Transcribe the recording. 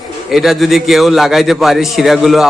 এটা যদি কেউ লাগাইতে পারে শিরাগুলো।